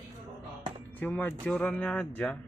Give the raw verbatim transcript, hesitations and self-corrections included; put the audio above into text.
Cuma jorannya aja.